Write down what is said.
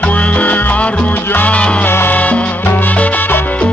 Puede arrollar.